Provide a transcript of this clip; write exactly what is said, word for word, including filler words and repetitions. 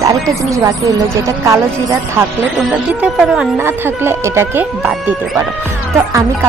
আরেকটা জিনিস বাকি হলো, যেটা কালো জিরা থাকলে তোমরা দিতে পারো, আর না থাকলে এটাকে বাদ দিতে পারো। তো আমি।